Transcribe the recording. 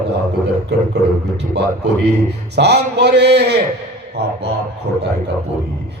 अगोदर कडकडून मिठी मार पोरी. सांग पोरे, हा बाप खोटा आहे का पोरी?